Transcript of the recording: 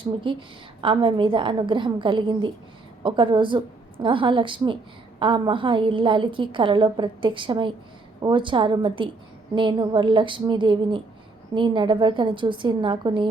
లక్ష్మికి ఆమె మీద అనుగ్రహం కలిగింది. ఒకరోజు మహాలక్ష్మి ఆ మహా ఇల్లాలికి కలలో ప్రత్యక్షమై, ఓ చారుమతి, నేను వరలక్ష్మీదేవిని. నీ నడవడికను చూసి నాకు నీ